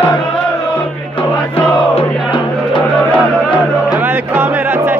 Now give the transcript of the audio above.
Deməli, kamera.